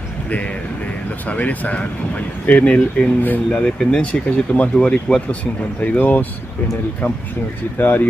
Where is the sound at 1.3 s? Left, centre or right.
Left.